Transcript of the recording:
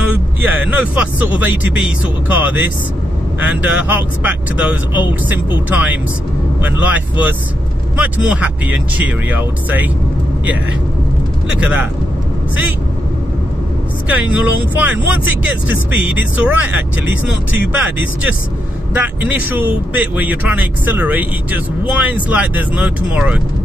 No fuss sort of A to B sort of car this, and harks back to those old simple times when life was much more happy and cheery, I would say. Yeah, look at that. See? It's going along fine. Once it gets to speed, it's alright actually. It's not too bad. It's just that initial bit where you're trying to accelerate, it just whines like there's no tomorrow.